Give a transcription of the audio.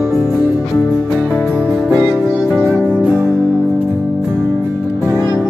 (no speech)